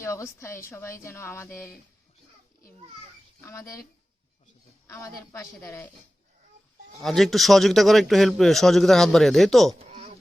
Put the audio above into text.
এই অবস্থায় সবাই যেন আমাদের আমাদের আমাদের পাশে দাঁড়ায়। আজ একটু সহযোগিতা করে, একটু হেল্প, সহযোগিতার হাত বাড়িয়ে দেয় তো।